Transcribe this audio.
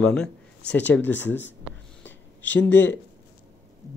Olanı seçebilirsiniz. Şimdi.